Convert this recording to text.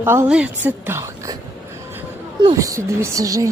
Але це так. Ну, все, дивіться,